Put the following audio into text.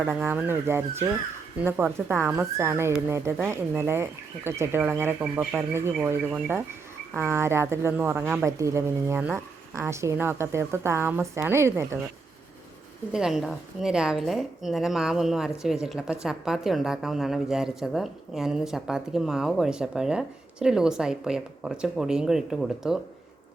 തുടങ്ങാമെന്ന് വിചാരിച്ചു. ഇന്ന് കുറച്ച് താമസിച്ചാണ് എഴുന്നേറ്റത്. ഇന്നലെ ചെട്ടികുളങ്ങര കുംഭഭരണിക്ക് പോയതുകൊണ്ട് രാത്രിയിലൊന്നും ഉറങ്ങാൻ പറ്റിയില്ല മിനിഞ്ഞാന്ന്. ആ ക്ഷീണമൊക്കെ തീർത്ത് താമസിച്ചാണ് എഴുന്നേറ്റത്. ഇത് കണ്ടോ, ഇന്ന് രാവിലെ ഇന്നലെ മാവൊന്നും അരച്ച് വെച്ചിട്ടില്ല. അപ്പോൾ ചപ്പാത്തി ഉണ്ടാക്കാമെന്നാണ് വിചാരിച്ചത്. ഞാനിന്ന് ചപ്പാത്തിക്ക് മാവ് കുഴച്ചപ്പോൾ ഇച്ചിരി ലൂസായിപ്പോയി. അപ്പോൾ കുറച്ച് പൊടിയും കൂടി ഇട്ട് കൊടുത്തു.